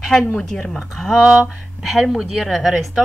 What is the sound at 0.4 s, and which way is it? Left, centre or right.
Speech, centre.